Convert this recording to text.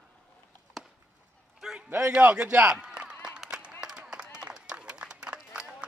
There you go. Good job.